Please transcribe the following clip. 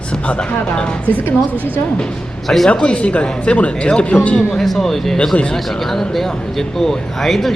습하다. 습하다. 제습기 넣어주시죠? 아니, 에어컨 있으니까 세븐은 제습기 필요 없지. 에어컨으로 해서 이제 에어컨 진행하시긴 있으니까. 하는데요. 이제 또 아이들.